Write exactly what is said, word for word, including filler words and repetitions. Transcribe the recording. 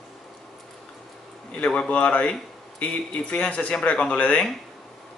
Y le vuelvo a dar ahí. Y, y fíjense siempre que cuando le den,